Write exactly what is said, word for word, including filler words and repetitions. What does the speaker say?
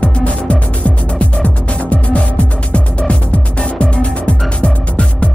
(no speech)